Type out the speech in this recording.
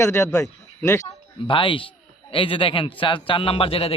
আছে রিয়াদ ভাই, নেক্সট। ভাই এই যে দেখেন 4 নাম্বার যেটা।